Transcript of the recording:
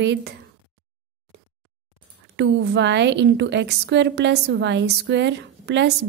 With 2y into x square plus y square plus.